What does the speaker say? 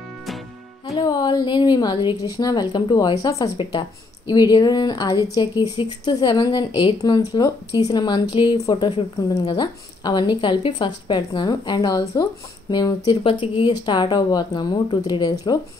Hello all, నేను మీ Madhuri Krishna. Welcome to voice of Pasibitta. ఈ వీడియోలో నేను ఆదిత్యకి 6th, 7th and 8th మంత్స్లో తీసిన మంత్లీ ఫోటోషూట్ ఉంటుంది కదా, అవన్నీ కలిపి ఫస్ట్ పెడుతున్నాను. అండ్ ఆల్సో మేము తిరుపతికి స్టార్ట్ అవబోతున్నాము 2-3 డేస్లో.